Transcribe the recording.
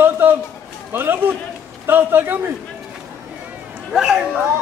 Datang merebut tahta kami.